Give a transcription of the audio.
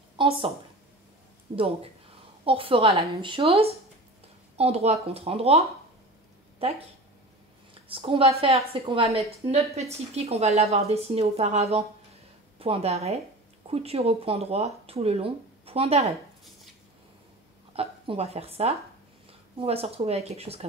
Ensemble. Donc, on refera la même chose, endroit contre endroit. Tac. Ce qu'on va faire, c'est qu'on va mettre notre petit pic, on va l'avoir dessiné auparavant, point d'arrêt, couture au point droit, tout le long, point d'arrêt. Hop, on va faire ça. On va se retrouver avec quelque chose comme